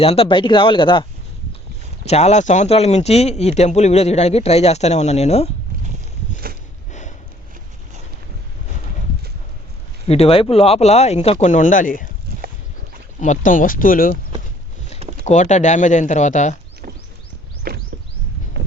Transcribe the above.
ఇదంతా బయటికి రావాలి కదా. చాలా సంవత్సరాల నుంచి ఈ టెంపుల్ వీడియో తీయడానికి ట్రై చేస్తూనే ఉన్నాను నేను. ఇటువైపు లోపల ఇంకా కొన్ని ఉండాలి మొత్తం వస్తువులు. కోట డ్యామేజ్ అయిన తర్వాత.